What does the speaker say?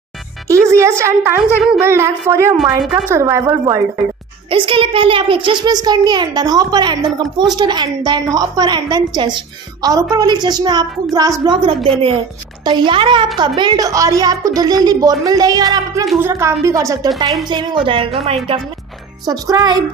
Easiest and time saving build hack for your Minecraft survival world. इसके लिए पहले आपको एक चेस्ट प्लेस करनी है and then hopper and then composter and then hopper and then chest, और ऊपर वाली चेस्ट में आपको ग्रास ब्लॉक रख देने हैं। तैयार है आपका बिल्ड और ये आपको जल्दी जल्दी बोन मिल जाएगी और आप अपना दूसरा काम भी कर सकते हो, टाइम सेविंग हो जाएगा माइनक्राफ्ट में। सब्सक्राइब।